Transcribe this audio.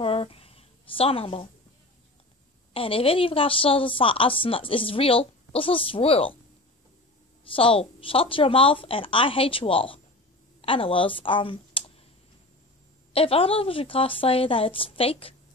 Personable. And if any of you guys say this is real, this is real. So shut your mouth and I hate you all. Anyways, if any of you guys say that it's fake,